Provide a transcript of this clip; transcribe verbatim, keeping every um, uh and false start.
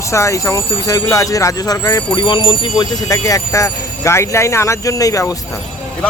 এই সমস্ত বিষয়গুলো আছে। রাজ্য সরকারের পরিবহন মন্ত্রী বলছে সেটাকে একটা গাইডলাইনে আনার জন্য এই ব্যবস্থা। এবার।